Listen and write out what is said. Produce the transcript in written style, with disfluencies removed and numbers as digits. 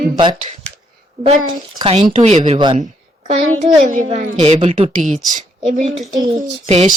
But But kind to everyone. Kind to everyone. Able to teach. Able to teach.